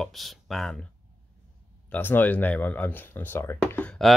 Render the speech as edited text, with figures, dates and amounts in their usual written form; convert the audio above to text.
Man. That's not his name. I'm sorry.